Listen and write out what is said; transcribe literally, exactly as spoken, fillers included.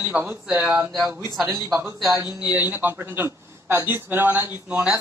Bubbles uh, which suddenly bubbles uh, in in a compression zone. Uh, this phenomena is known as.